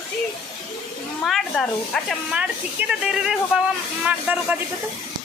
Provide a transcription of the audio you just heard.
Mad daru. Acha, mad chikete derire hobawa mad daru kaji pe to?